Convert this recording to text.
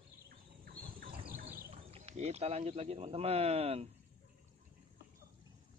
Kita lanjut lagi teman-teman.